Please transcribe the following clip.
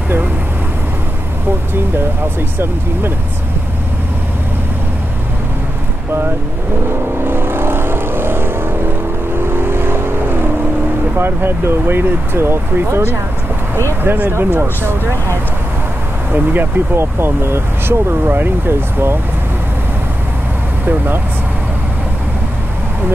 There 14 to, I'll say, 17 minutes. But if I'd have had to waited till 3:30, then it'd been worse. Shoulder ahead. And you got people up on the shoulder riding because, well, they're nuts. And